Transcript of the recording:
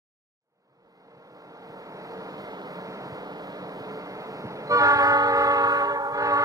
(no speech)